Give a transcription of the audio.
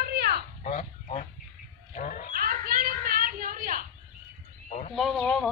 آ۔ آ سیاݨے، میں آہدی ہاں، ارے آ۔